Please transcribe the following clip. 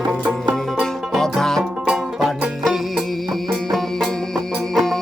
অঘাত পানি।